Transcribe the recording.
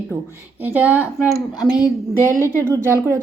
এটা আপনার আমি 1.5 লিটার দুধ জাল করে।